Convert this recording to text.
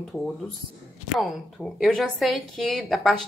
Todos. Pronto, eu já sei que a parte